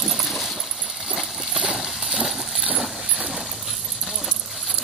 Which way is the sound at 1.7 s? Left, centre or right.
Centre.